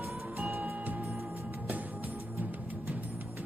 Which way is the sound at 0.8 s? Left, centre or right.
Right.